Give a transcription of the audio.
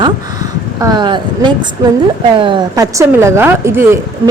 Next வந்து பச்சை மிளகாய். இது.